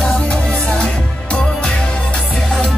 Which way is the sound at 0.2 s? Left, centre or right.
Left.